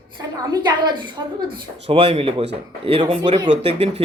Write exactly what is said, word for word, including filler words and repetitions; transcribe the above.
Sir, আমি টাকা দিচ্ছি, সব দিচ্ছি। সবাই মিলে পয়সা। এরকম করে প্রত্যেক দিন।